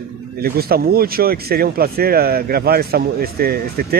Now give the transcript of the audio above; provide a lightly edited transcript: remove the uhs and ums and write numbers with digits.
Le gusta mucho y que sería un placer grabar este tema.